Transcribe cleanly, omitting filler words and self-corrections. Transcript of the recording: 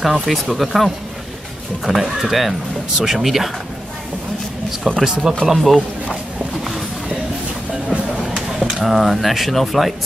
Account, Facebook account. You can connect to them, social media. It's called Christopher Colombo. National flights.